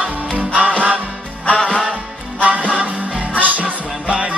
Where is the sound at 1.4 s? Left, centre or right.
Left.